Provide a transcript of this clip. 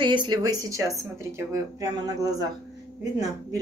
Если вы сейчас, смотрите, вы прямо на глазах, видно?